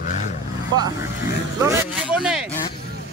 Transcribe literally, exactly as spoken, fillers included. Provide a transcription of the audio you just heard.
Ba Loren Gibone.